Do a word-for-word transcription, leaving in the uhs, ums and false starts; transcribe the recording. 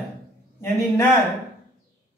यानी नर।